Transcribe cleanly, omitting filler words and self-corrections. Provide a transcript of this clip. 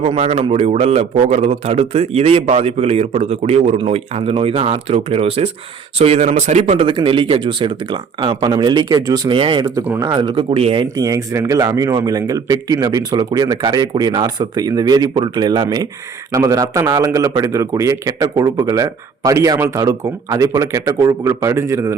சுலபமாக நம்மளுடைய உடலில் போகிறதும் தடுத்து இதய பாதிப்புகளை ஏற்படுத்தக்கூடிய ஒரு நோய். அந்த நோய் தான் ஆர்த்ரோஸ்க்ளெரோசிஸ். ஸோ இதை நம்ம சரி பண்ணுறதுக்கு நெல்லிக்காய் ஜூஸ் எடுத்துக்கலாம். அப்போ நம்ம நெல்லிக்காய் ஜூஸில் ஏன் எடுத்துக்கணும்னா, அதில் இருக்கக்கூடிய ஆன்டி ஆக்சிடென்ட்கள், அமினோ அமிலங்கள், பெக்டின் அப்படின்னு சொல்லக்கூடிய அந்த கரையக்கூடிய நார்சத்து, இந்த வேதிப்பொருட்கள் எல்லாமே நமது ரத்த நாளங்களில் படித்திருக்கக்கூடிய கெட்ட கொழுப்புகளை படியாமல் தடுக்கும். அதே போல் கெட்ட கொழுப்புகள் படிஞ்சிருந்ததுன்னா